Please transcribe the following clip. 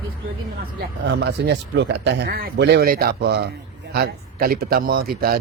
Lebih 10 lagi memang 11. Maksudnya 10 ke atas. Ha, boleh, boleh, tak apa. Ha, kali pertama kita.